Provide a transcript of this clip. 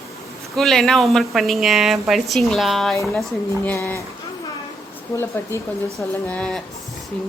ஸ்கூலில் என்ன ஹோம்ஒர்க் பண்ணீங்க? படிச்சீங்களா? என்ன செஞ்சீங்க? ஸ்கூலை பற்றி கொஞ்சம் சொல்லுங்கள்.